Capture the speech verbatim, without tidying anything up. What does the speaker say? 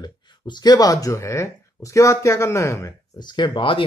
उसके बाद जो है, उसके बाद क्या करना है हमें, इसके बाद।